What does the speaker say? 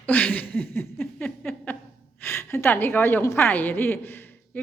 Daaih ninh gorngv yungz paic ndie, yie